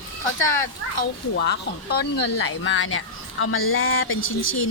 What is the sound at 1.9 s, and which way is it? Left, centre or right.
Speech, left.